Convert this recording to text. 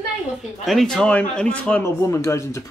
Anytime a woman goes into